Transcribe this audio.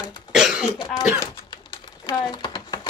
Take it out. Okay.